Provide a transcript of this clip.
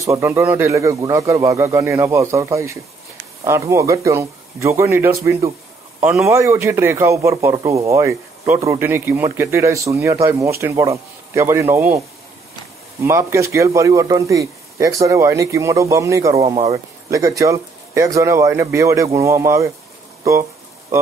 સ્વતંત્ર નથી, એટલે કે ગુણાકાર ભાગાકારની એના પર અસર થાય છે. આઠમું અગત્યનું, જો કોઈ નિદર્શ બિંદુ અન્વયોચિત રેખા ઉપર પડતું હોય તો ત્રુટિની કિંમત કેટલી થાય? શૂન્ય થાય. Most important. ત્યાર પછી નવમું, માપ કે સ્કેલ પરિવર્તનથી એક્સ અને વાયની કિંમતો બમણી કરવામાં આવે, એટલે કે ચલ એક્સ અને વાયને બે વડે ગુણવામાં આવે તો.